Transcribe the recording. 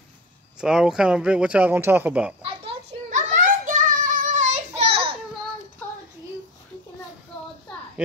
So, what kind of what y'all gonna talk about? I thought your mom told you you cannot go outside.